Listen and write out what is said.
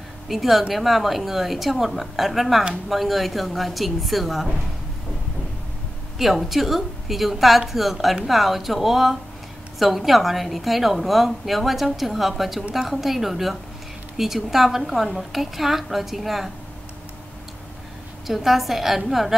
Bình thường nếu mà mọi người trong một văn bản, mọi người thường chỉnh sửa kiểu chữ thì chúng ta thường ấn vào chỗ dấu nhỏ này để thay đổi, đúng không? Nếu mà trong trường hợp mà chúng ta không thay đổi được thì chúng ta vẫn còn một cách khác, đó chính là chúng ta sẽ ấn vào đây.